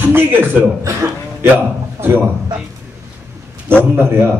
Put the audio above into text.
한 얘기가 있어요. 야, 두영아, 넌 말이야.